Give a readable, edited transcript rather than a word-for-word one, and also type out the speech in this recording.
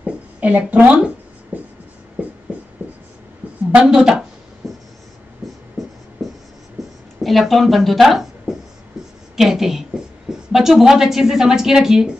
Electron बंधुता, electron बंधुता कहते हैं। बच्चों बहुत अच्छे से समझ के रखिए।